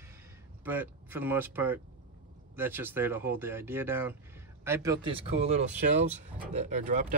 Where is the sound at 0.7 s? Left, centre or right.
Centre.